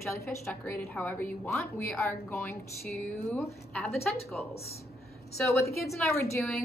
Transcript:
Jellyfish decorated however you want. We are going to add the tentacles. So what the kids and I were doing